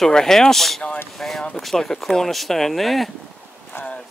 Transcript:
Or a house. Looks like a cornerstone there.